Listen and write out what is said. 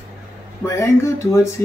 My anger towards